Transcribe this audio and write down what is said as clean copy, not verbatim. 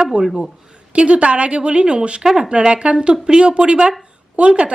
বলবো, কিন্তু তার আগে বলি নমস্কার, আপনার একান্ত প্রিয় পরিবার কলকাতা।